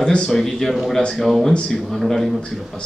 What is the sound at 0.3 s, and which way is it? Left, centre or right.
A man's voice, centre.